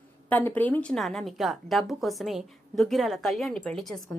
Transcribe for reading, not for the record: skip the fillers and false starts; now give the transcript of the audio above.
తన్ని ప్రేమించిన అనామిక డబ్బు కోసమే దుగ్గిరాల కళ్యాణ్ని పెళ్లి చేసుకుంది.